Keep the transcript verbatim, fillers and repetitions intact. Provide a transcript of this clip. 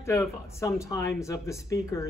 Sometimes of the speakers.